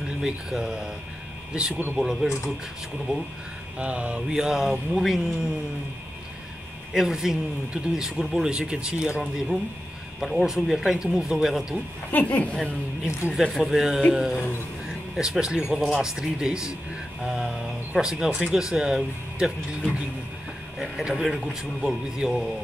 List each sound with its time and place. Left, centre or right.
0.2 s speech: centre
3.7 s speech: right
6.9 s speech: centre
10.2 s speech: centre
12.1 s a woman's voice: left
13.5 s speech: centre
20.8 s speech: centre
21.8 s speech: centre